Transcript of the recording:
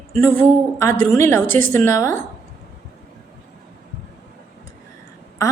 నువ్వు ఆ ధ్రువుని లవ్ చేస్తున్నావా?